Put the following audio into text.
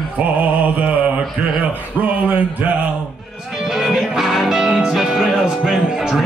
For the gale rolling down. Baby, I need your thrills when.